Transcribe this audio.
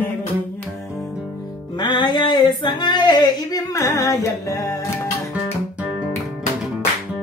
Maya ye sanga ye i bi maaya la.